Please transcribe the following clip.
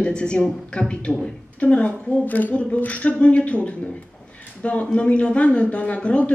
Decyzją kapituły. W tym roku wybór był szczególnie trudny, bo nominowany do nagrody